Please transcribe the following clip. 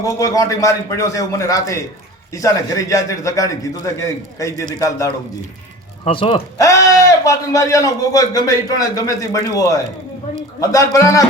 ગોગો કોંટી મારી પડ્યો છે એવું મને રાતે ઈશાને ઘરે ગયા છે જગાડી કીધું છે કે કઈ દે કાલ દાડો ઉજી. હસો. એ પાટણ મારિયાનો ગોગો ગમે ઈટોણે ગમે તે બન્યું હોય, હજાર પરાના.